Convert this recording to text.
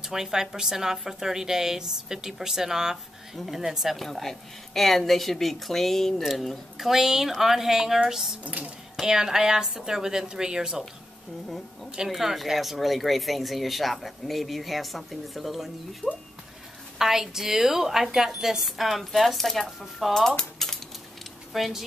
25% off for 30 days, 50% off, and then 75. Okay. And they should be cleaned and clean, on hangers, and I asked that they're within 3 years old. Okay. You usually have some really great things in your shop. Maybe you have something that's a little unusual. I do. I've got this vest I got for fall. Fringy.